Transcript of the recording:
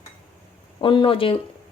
অন্য যে।